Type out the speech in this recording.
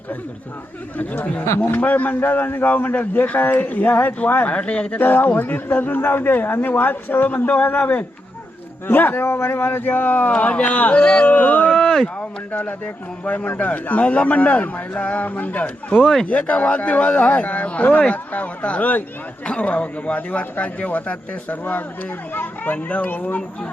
मुंबई मंडळ आणि गाव मंडळ जे काय हे आहेत वाद, त्या होलीत धरून जाऊ दे आणि वाद सर्व बंद व्हायला हवेत. या. गाव मंडळ अधिक मुंबई मंडळ, महिला मंडळ, महिला मंडळ, होय. जे काय वादविवाद आहे. काय वादविवाद काय होतात, वादविवाद काय जे होतात ते सर्व अगदी बंद होऊन.